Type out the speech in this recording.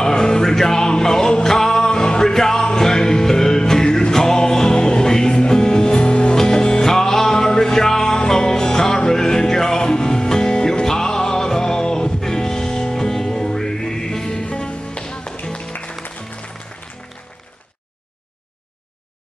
Kurrajong, oh Kurrajong, they heard you calling. Kurrajong, oh Kurrajong, you're part of history.